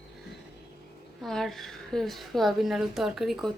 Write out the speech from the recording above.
আর soybean আলুর তরকারি।